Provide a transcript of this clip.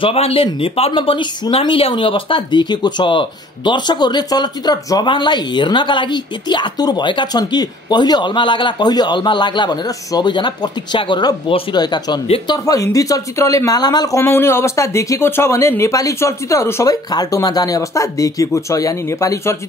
जवानले नेपालमा पनि सुनामी ल्याउने अवस्था देखेको छ। दर्शकहरूले चलचित्र जवानलाई हेर्नका लागि यति आतुर भएका छन् कि कहिले हलमा लाग्ला कहिले हलमा लाग्ला भनेर सबैजना प्रतीक्षा गरेर बसिरहेका छन्। एकतर्फ हिन्दी चलचित्रले मालामाल कमाउने अवस्था देखेको छ भने नेपाली चलचित्रहरू सबै खाल्टोमा जाने अवस्था देखिएको छ। यानि नेपाली चलचित्र।